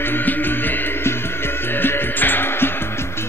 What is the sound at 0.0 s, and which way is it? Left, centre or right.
Music, left.